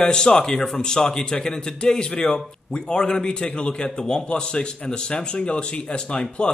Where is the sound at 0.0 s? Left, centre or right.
Centre.